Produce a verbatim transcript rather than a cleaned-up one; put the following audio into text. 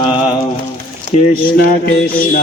Krishna Krishna.